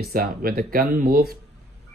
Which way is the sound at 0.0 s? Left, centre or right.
Right.